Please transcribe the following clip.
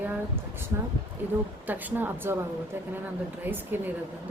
ಆದ ತಕ್ಷಣ ಇದು ತಕ್ಷಣ ಅಬ್ಸಾರ್ಬ್ ಆಗೋಗುತ್ತೆ, ಯಾಕಂದರೆ ನಂದು ಡ್ರೈ ಸ್ಕಿನ್ ಇರೋದ್ರಿಂದ.